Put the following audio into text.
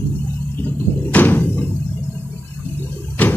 (no speech)